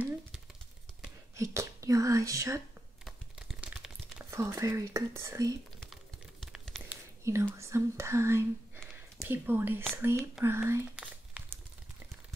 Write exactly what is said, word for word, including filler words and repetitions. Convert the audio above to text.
It keep your eyes shut for very good sleep. You know, sometimes people they sleep, right?